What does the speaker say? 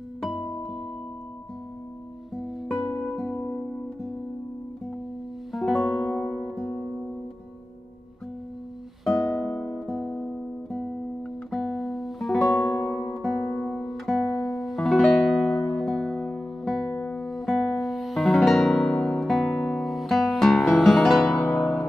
(no speech)